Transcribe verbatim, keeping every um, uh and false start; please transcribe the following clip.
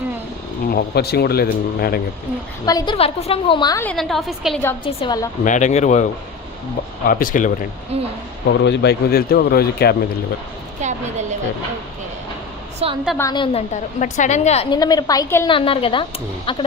మొగ పరిచయం కూడా లేదండి మేడం గారికి. వాళ్ళిద్దరు వర్క్ ఫ్రమ్ హోమా లేదంటే ఆఫీస్కి వెళ్ళి జాబ్ చేసేవాళ్ళ? మేడం గారు వ- ఆఫీస్కి వెళ్ళేవారండి. ఒక రోజు బైక్ మీద వెళ్తే ఒక రోజు క్యాబ్ మీద వెళ్ళేవారు. క్యాబ్ మీద వెళ్ళేవారు. ఓకే, సో అంతా బాగానే ఉందంటారు. బట్ సడన్గా నిన్న మీరు పైకి వెళ్ళిన అన్నారు కదా, అక్కడ.